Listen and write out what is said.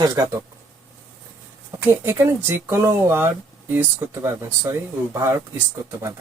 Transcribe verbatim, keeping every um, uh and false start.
বিশ্বাসঘাতক। আপনি এখানে যে কোনো ওয়ার্ড ইউজ করতে পারবেন, sorry, verb use করতে পারবেন।